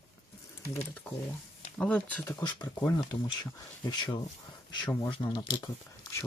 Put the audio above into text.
Додатково. Але це також прикольно, тому що якщо що можна, наприклад, що.